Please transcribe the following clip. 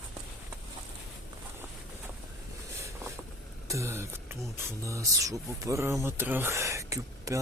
Так, тут у нас що по параметрах? Q5.